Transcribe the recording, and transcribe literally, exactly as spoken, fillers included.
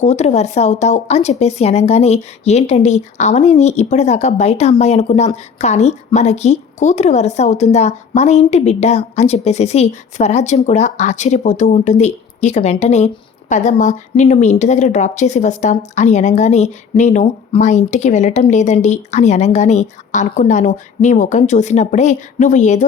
కూతురు వరుస అవుతావు అని చెప్పేసి అనగానే, ఏంటండి అవనిని ఇప్పటిదాకా బయట అమ్మాయి అనుకున్నాం, కానీ మనకి కూతురు వరుస అవుతుందా, మన ఇంటి బిడ్డ అని చెప్పేసేసి స్వరాజ్యం కూడా ఆశ్చర్యపోతూ ఉంటుంది. ఇక వెంటనే పదమ్మ నిన్ను మీ ఇంటి దగ్గర డ్రాప్ చేసి వస్తాం అని అనగానే, నేను మా ఇంటికి వెళ్ళటం లేదండి అని అనగానే, అనుకున్నాను నీ ముఖం చూసినప్పుడే నువ్వు ఏదో.